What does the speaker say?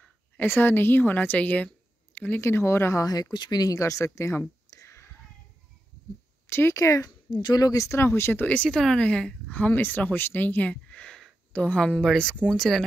ऐसा नहीं होना चाहिए, लेकिन हो रहा है, कुछ भी नहीं कर सकते हम। ठीक है, जो लोग इस तरह खुश हैं तो इसी तरह रहें, हम इस तरह खुश नहीं हैं तो हम बड़े सुकून से रहना।